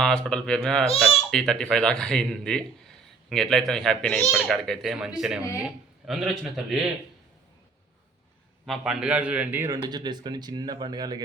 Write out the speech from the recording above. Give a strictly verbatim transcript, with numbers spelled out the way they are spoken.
Hospital పేరు మీద thirty thirty five దాకా అయింది. ఇంక ఎట్లయితే హ్యాపీనే, ఇప్పటికాడికైతే మంచిగానే ఉంది. అందరూ వచ్చిన తల్లి. మా పండుగ చూడండి, రెండు జుట్లు వేసుకొని చిన్న పండుగ.